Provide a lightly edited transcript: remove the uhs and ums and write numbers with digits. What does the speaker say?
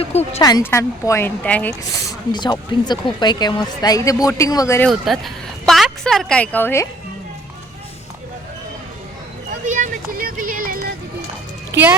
खूप छान छान पॉइंट आहे, म्हणजे शॉपिंगचं खूप काही काही मस्त आहे. इथे बोटिंग वगैरे होतात. पार्क सारखं आहे का हो हे? क्या?